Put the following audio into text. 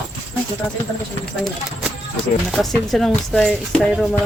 Ay, nakasil talaga siya ng styro. Nakasil siya ng styro, mga.